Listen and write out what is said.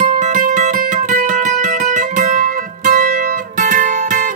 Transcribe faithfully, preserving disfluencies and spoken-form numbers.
(no speech)